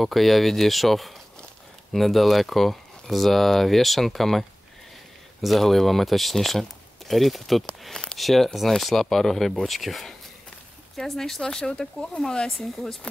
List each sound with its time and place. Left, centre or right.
0.0 s speech: centre
11.4 s speech: left; by 12.9 s centre